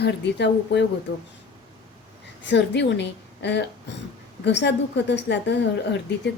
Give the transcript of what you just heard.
हळदीचा उपयोग होतो. सर्दी होणे, घसा दुखत असला तर हळदीचे.